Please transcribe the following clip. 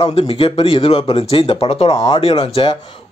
வந்து மிகப்பெரிய எதிர்பார்ப்பு இருந்துச்சு. இந்த படத்தோட ஆடியோ லான்ச்சை.